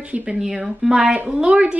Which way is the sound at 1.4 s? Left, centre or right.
Right.